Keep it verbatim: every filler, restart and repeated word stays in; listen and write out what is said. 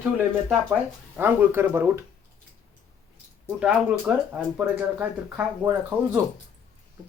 ठेवलंय मी ताप आहे, आंघोळ कर बरं, उठ उठ, आंघोळ कर आणि परत जरा काहीतरी खा, गोळ्या खाऊन झोप.